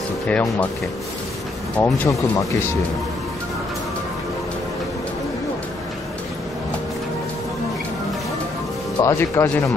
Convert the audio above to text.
대형 마켓. 엄청 큰 마켓이에요. 아직까지는.